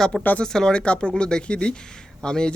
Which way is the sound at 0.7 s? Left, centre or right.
Left.